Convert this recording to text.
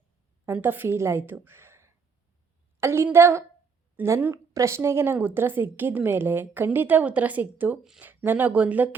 ಅಂತ ಫೀಲ್ ಆಯಿತು. ಅಲ್ಲಿಂದ ನನ್ನ ಪ್ರಶ್ನೆಗೆ ನಂಗೆ ಉತ್ತರ ಸಿಕ್ಕಿದ ಮೇಲೆ, ಖಂಡಿತ ಉತ್ತರ ಸಿಕ್ತು ನನ್ನ ಗೊಂದಲಕ್ಕೆ.